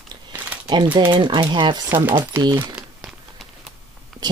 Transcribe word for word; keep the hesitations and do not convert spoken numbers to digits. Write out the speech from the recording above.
And then I have some of the